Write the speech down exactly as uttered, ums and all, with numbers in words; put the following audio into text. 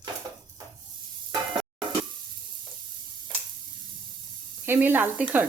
हे मी लाल तिखट.